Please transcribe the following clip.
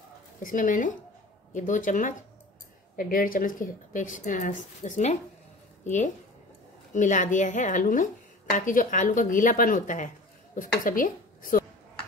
इसमें मैंने ये 2 चम्मच या 1.5 चम्मच की अपेक्षा इसमें ये मिला दिया है आलू में, ताकि जो आलू का गीलापन होता है उसको सब ये।